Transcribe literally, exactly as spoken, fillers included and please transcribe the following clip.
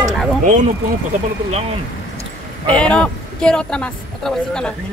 Lado. Oh, no podemos pasar por el otro lado. Pero quiero otra más, otra bolsita más.